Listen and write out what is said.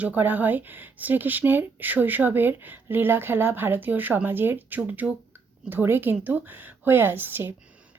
করা হয়। শ্রীকৃষ্ণের শৈশবের লীলা খেলা ভারতীয় সমাজের যুগ যুগ ধরে কিন্তু হয়ে আসছে।